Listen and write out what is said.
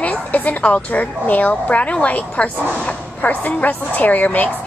Kenneth is an altered male brown and white Parson Russell Terrier mix.